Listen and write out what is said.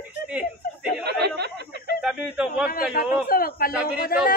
16, 16. Sabi nito, huwag kayo. Sabi nito,